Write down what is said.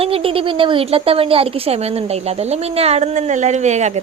കിട്ടിയിട്ട് പിന്നെ വീട്ടിലെത്താൻ വേണ്ടി ആർക്കും ക്ഷമയൊന്നും ഉണ്ടായില്ല. അതെല്ലാം പിന്നെ ആടെ തന്നെ എല്ലാവരും വേഗം.